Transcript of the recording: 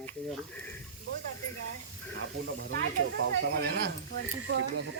हा पूर्ण भरून येतो पावसामध्ये ना. तिकडून असं.